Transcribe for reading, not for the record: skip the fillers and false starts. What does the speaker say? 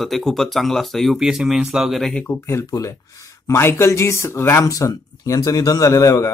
ते खूपच चांगलं असतं. UPSC मेन्सला वगैरे हे खूप हेल्पफुल आहे. मायकल जी रॅमसन यांचं निधन झालेलं आहे बघा.